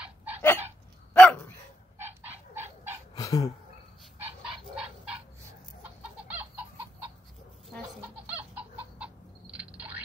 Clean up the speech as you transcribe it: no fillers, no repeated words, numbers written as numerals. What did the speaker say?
Así.